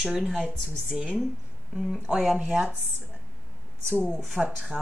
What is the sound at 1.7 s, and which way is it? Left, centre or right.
Speech, centre.